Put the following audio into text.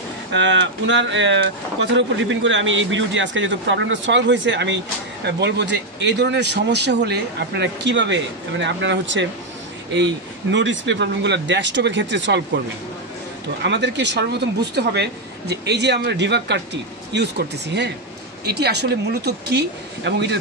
উনার কথার উপর ডিপেন্ড করে আমি এই ভিডিওটি আজকে যেহেতু প্রবলেমটা সলভ হয়েছে, আমি বলবো যে এই ধরনের সমস্যা হলে আপনারা কিভাবে মানে আপনারা হচ্ছে এই নো ডিসপ্লে প্রবলেমগুলো ডেস্কটপের ক্ষেত্রে সলভ করবেন। তো আমাদেরকে সর্বপ্রথম বুঝতে হবে যে এই যে আমরা ডিবাগ কার্ডটি ইউজ করতেছি, হ্যাঁ, এটি আসলে মূলত কি এবং এটার